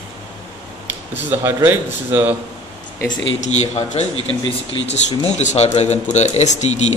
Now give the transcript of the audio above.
This is the hard drive. This is a SATA hard drive. You can basically just remove this hard drive and put a SDD.